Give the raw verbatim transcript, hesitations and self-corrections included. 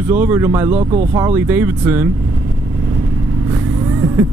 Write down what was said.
Over to my local Harley Davidson.